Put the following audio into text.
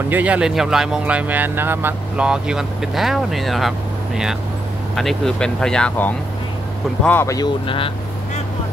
คนเยอะแยะเลยเทียมลายมงลายแมนนะครับ มารอคิวกันเป็นแถวนี่นะครับนี่ฮะ อันนี้คือเป็นภรรยาของ คุณพ่อประยูนนะฮะ